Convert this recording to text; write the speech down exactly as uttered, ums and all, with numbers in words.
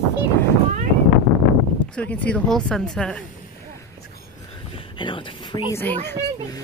So we can see the whole sunset. I know it's freezing.